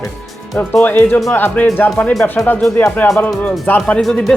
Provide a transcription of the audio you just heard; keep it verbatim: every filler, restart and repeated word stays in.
তো এই জন্য আপনি জারপানির ব্যবসাটা যদি আপনি আবার জারপানি যদি।